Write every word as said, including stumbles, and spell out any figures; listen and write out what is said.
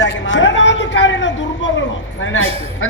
ಸೇನಾಧಿಕಾರಿನ ದುರ್ಬಲನು. ಮರಣ ಆಯ್ತು.